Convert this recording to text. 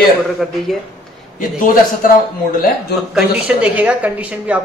Order कर दीजिए। ये 2017 मॉडल है, जो कंडीशन देखिएगा, कंडीशन भी।